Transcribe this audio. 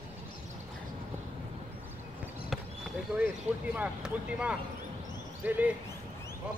Eso es, última, última. Dele.